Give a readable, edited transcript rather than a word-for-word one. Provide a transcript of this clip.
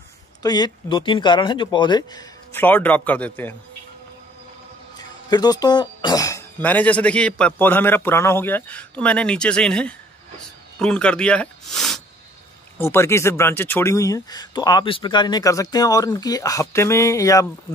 तो ये 2-3 कारण हैं जो पौधे फ्लावर ड्रॉप कर देते हैं। फिर दोस्तों मैंने जैसे देखिए ये पौधा मेरा पुराना हो गया है तो मैंने नीचे से इन्हें प्रून कर दिया है, ऊपर की सिर्फ ब्रांचेज छोड़ी हुई हैं। तो आप इस प्रकार इन्हें कर सकते हैं और इनकी हफ्ते में या